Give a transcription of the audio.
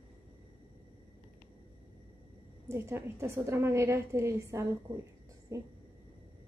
Esta es otra manera de esterilizar los cubiertos, ¿sí?